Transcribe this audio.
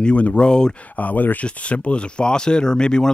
You in the road, whether it's just as simple as a faucet or maybe one of